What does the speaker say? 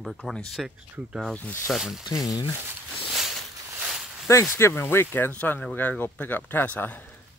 November 26, 2017. Thanksgiving weekend, Sunday we gotta go pick up Tessa.